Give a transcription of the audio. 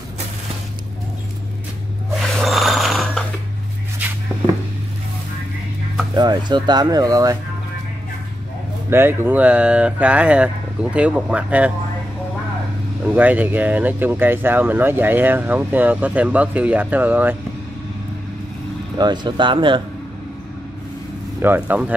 Rồi số 8 ha bà con ơi. Đế cũng khá ha, cũng thiếu một mặt ha. Mình quay thì nói chung cây sao mình nói vậy ha, không có thêm bớt thiêu dệt đó bà con ơi. Rồi số 8 ha. Rồi tổng thể.